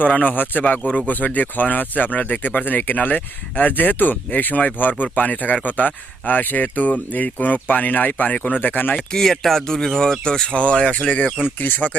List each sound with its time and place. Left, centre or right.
0.1 s speech: left
8.6 s speech: left
9.1 s speech: centre
10.9 s speech: left
11.6 s speech: left